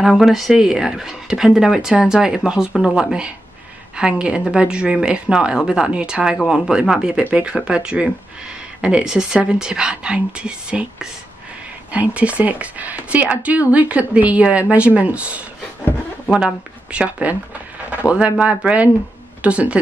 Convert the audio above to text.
And I'm going to see, depending how it turns out, if my husband will let me hang it in the bedroom. If not, it'll be that new tiger one, but it might be a bit big for bedroom. And it's a 70 by 96. 96. See, I do look at the measurements when I'm shopping, but then my brain doesn't think.